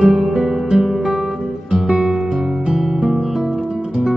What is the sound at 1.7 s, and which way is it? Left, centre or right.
Music, centre.